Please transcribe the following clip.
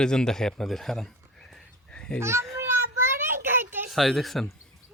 রেজন দেখাই আপনাদের, কারণ এই যে সাইজ দেখছেন।